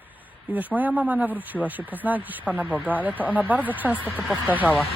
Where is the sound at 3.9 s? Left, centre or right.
Left.